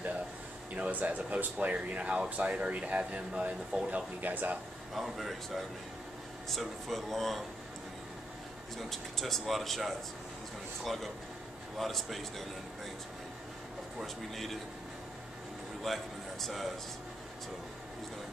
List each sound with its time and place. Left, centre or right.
0.7 s speech: right
4.2 s speech: right
4.9 s speech: centre
8.9 s speech: centre
14.0 s speech: centre
15.8 s a man's voice: centre